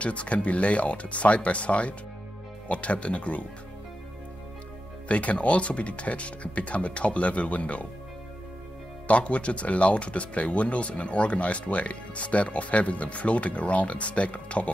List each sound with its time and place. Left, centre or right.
0.0 s speech: left
5.0 s speech: left
9.0 s speech: left